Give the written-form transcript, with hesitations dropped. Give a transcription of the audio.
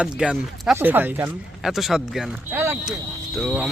জ্ঞান, এত স্বাদ জ্ঞান। এত স্বাদ জ্ঞান। তো।